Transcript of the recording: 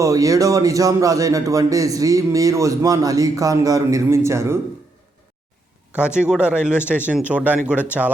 7వ నిజాం రాజు అయినటువంటి శ్రీ మీర్ ఉస్మాన్ అలీ ఖాన్ గారు నిర్మించారు. కాచిగూడ రైల్వే స్టేషన్ చూడడానికి కూడా చాలా.